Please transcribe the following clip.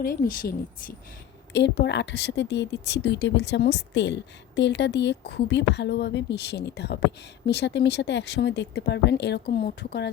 করে মিশিয়ে নিচ্ছি। এরপর আটার সাথে দিয়ে দিচ্ছি 2 টেবিল চামচ তেল। তেলটা দিয়ে খুবই ভালোভাবে মিশিয়ে নিতে হবে। মিশাতে মিশাতে একসময় দেখতে পারবেন এরকম মুঠো করা।